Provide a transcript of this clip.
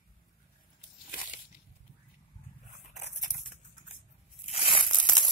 (no speech)